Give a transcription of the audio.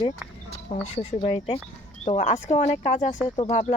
আমার শ্বশুর বাড়িতে। তো আজকে অনেক কাজ আছে, তো ভাবলাম।